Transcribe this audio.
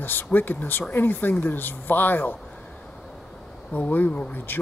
wickedness, or anything that is vile. Well, we will rejoice.